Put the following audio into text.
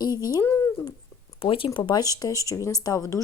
І він потім побачите, що він став дуже.